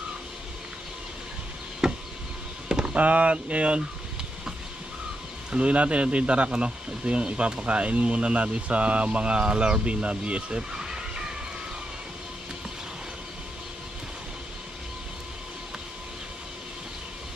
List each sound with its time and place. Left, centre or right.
1.8 s knock: centre
2.7 s vehicle: right
3.0 s speech: right
5.5 s speech: right